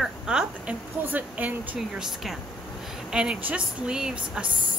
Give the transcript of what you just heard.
Up and pulls it into your skin. And it just leaves a